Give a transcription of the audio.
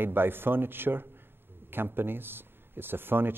By furniture companies. It's a furniture.